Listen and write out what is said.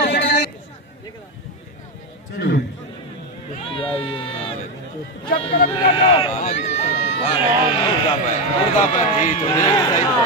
चलो।